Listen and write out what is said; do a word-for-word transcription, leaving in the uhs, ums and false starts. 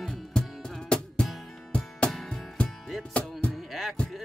In England. They told me I could.